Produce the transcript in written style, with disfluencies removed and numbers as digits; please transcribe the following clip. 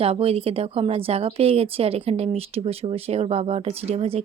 যাবো। এদিকে দেখো আমরা জায়গা পেয়ে গেছি। আর এখানটায় মিষ্টি বসে বসে ওর বাবা ওটা চিড়ে ভাজা।